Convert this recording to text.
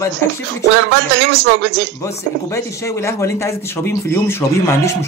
اكشف لك. والأربعة التانيين مش موجودين. بص، كوباية الشاي والقهوة اللي انت عايزه تشربيهم في اليوم اشربيهم، ما عنديش مشكلة.